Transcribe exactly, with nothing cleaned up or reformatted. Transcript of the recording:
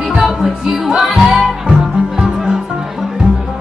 You got what you wanted.